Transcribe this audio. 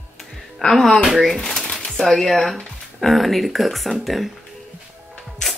I'm hungry. So yeah, I need to cook something.